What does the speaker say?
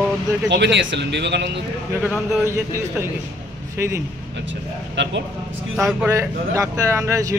ওদেরকে কবে নিয়ে এসেছিলেন বিবেকানন্দ? বিবেকানন্দ ওই যে 30 তারিখে, সেই দিন। আচ্ছা, তারপর? তারপরে ডাক্তারের আন্ডারে ছিল।